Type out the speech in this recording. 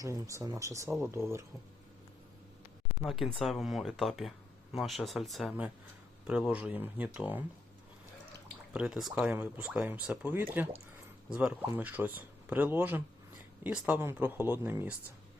Це наше сало доверху. На кінцевому етапі наше сальце ми приложуємо гнітом, притискаємо, випускаємо все повітря, зверху ми щось приложимо і ставимо прохолодне місце.